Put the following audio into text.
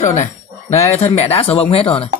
Rồi này. Đây, thân mẹ đã sổ bông hết rồi này.